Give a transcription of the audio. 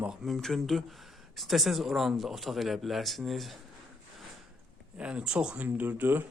Mümkündür. İstəsəz oranı da otaq elə bilərsiniz. Yəni çox hündürdür.